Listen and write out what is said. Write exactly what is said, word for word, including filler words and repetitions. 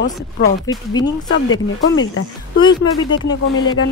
Profit, winning सब देखने को मिलता है। तो इसमें भी देखने को मिलेगा।